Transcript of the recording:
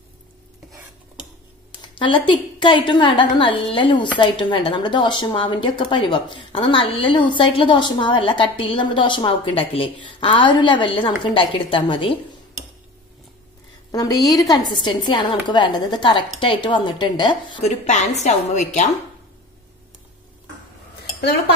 നല്ല തിക്കായിട്ടും വേണ്ട, അത് നല്ല ലൂസായിട്ടും വേണ്ട. നമ്മുടെ ദോശമാവിന്റെ ഒക്കെ പരുവം. അത് നല്ല ലൂസായിട്ടുള്ള ദോശമാവല്ല, കട്ടിയിൽ നമ്മൾ ദോശമാവൊക്കെ ഉണ്ടാക്കില്ലേ ആ ഒരു ലെവലിൽ നമുക്ക് ഉണ്ടാക്കിയെടുത്താൽ മതി. നമ്മുടെ ഈ ഒരു കൺസിസ്റ്റൻസിയാണ് നമുക്ക് വേണ്ടത്. ഇത് കറക്റ്റ് ആയിട്ട് വന്നിട്ടുണ്ട്. ഒരു പാൻ സ്റ്റൗ വെക്കാം. നമ്മൾ